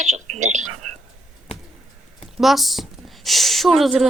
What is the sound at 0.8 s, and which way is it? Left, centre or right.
Whispering, right.